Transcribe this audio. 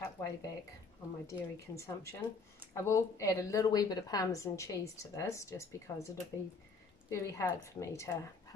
Cut way back on my dairy consumption. I will add a little wee bit of Parmesan cheese to this just because it'll be very hard for me to